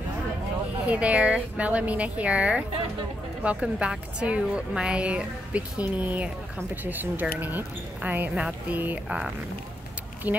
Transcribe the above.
Hey there, Melamina here. Welcome back to my bikini competition journey. I am at the Phoenix.